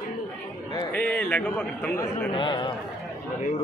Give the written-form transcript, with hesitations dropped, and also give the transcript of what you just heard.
ఏ లేకపోతే తమ్ముడు.